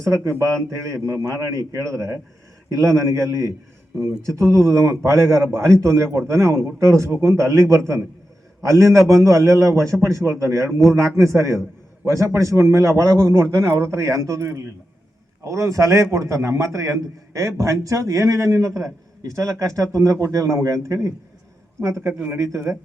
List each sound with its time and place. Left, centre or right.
0.0 s a man's voice: right
4.5 s a man's voice: right